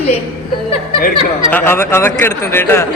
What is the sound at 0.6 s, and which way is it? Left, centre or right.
A man's voice, centre.